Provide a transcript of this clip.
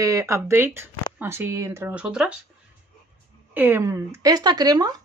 Update, así entre nosotras. Esta crema.